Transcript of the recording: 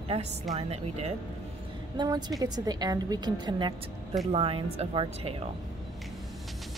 S line that we did. And then once we get to the end, we can connect the lines of our tail.